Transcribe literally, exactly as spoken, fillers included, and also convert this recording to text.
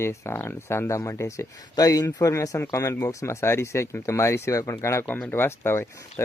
સાંધા માટે છે. તો આ ઇન્ફોર્મેશન કોમેન્ટ બોક્સમાં સારી છે, કેમ કે મારી સિવાય પણ ઘણા કોમેન્ટ વાંચતા હોય. તો.